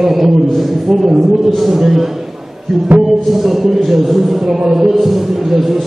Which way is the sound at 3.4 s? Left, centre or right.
Centre.